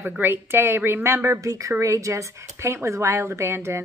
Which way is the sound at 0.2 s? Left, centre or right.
Right.